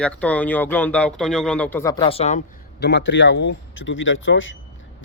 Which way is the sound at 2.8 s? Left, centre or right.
Left.